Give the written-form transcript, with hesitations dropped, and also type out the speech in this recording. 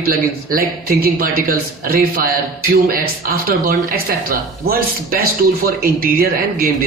Plugins like Thinking Particles, Rayfire, FumeX, Afterburn, etc. World's best tool for interior and game design.